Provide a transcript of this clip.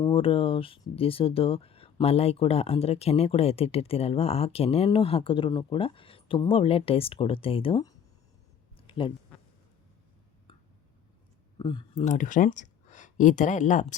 3 ದಿವಸದ್ದು ಮಲಾಯಿ ಕೂಡ, ಅಂದರೆ ಕೆನೆ ಕೂಡ ಎತ್ತಿಟ್ಟಿರ್ತೀರಲ್ವ, ಆ ಕೆನೆಯನ್ನು ಹಾಕಿದ್ರೂ ಕೂಡ ತುಂಬ ಒಳ್ಳೆಯ ಟೇಸ್ಟ್ ಕೊಡುತ್ತೆ ಇದು ಲಡ್ಡು. ನೋಡಿ ಫ್ರೆಂಡ್ಸ್, ಈ ಥರ ಎಲ್ಲ.